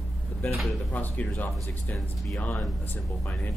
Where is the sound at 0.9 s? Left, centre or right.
Left.